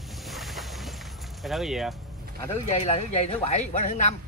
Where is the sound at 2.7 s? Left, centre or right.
Centre.